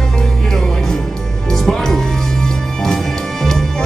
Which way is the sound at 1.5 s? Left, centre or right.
Centre.